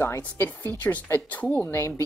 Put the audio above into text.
It features a tool named the